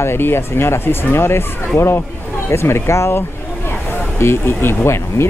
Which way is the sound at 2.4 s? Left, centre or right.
Left.